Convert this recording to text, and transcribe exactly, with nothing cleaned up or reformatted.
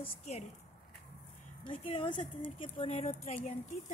Quiere. No es que le vamos a tener que poner otra llantita.